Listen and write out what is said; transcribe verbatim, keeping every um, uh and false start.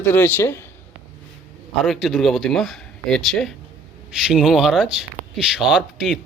রয়েছে আরও একটি দুর্গা প্রতিমা, এ হচ্ছে সিংহ মহারাজ, কি শার্প টিথ।